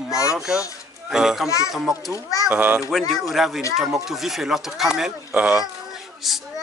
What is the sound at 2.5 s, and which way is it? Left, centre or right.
Speech, centre.